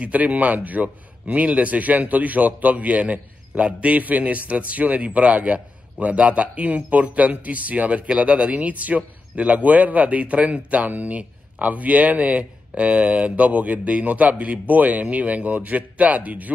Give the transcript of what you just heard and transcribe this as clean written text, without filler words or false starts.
23 maggio 1618 avviene la defenestrazione di Praga, una data importantissima perché è la data d'inizio della guerra dei 30 anni. Avviene dopo che dei notabili boemi vengono gettati giù.